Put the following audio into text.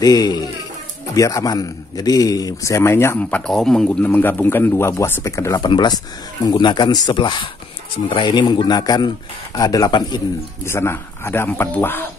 Jadi biar aman. Jadi saya mainnya 4 ohm menggabungkan dua buah speaker 18 menggunakan sebelah. Sementara ini menggunakan 8 in di sana ada 4 buah.